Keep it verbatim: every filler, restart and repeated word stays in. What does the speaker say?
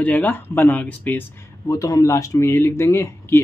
हो जाएगा बनाक स्पेस। वो तो हम लास्ट में ये लिख देंगे कि।